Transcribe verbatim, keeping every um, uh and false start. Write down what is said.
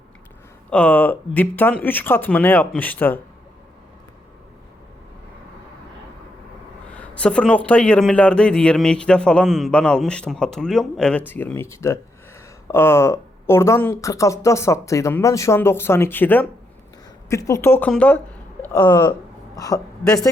Aa, dipten üç kat mı ne yapmıştı? sıfır nokta yirmilerdeydi. yirmi ikide falan ben almıştım, hatırlıyorum. Evet, yirmi ikide. Aa, oradan kırk altıda sattıydım ben. Şu an doksan ikide. Pitbull Token'da aa, destek